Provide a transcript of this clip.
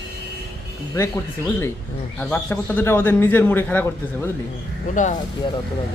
Break করতেছে বুঝলি, আর বাচ্চা কুত্তা দুটো ওদের নিজের মুড়ে খেলা করতেছে বুঝলি। ওটা কি আর অত।